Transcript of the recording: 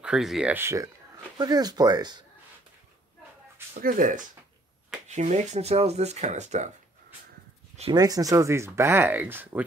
Crazy ass shit. Look at this place. Look at this. She makes and sells this kind of stuff. She makes and sells these bags, which